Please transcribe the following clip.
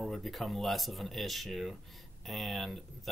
Would become less of an issue, and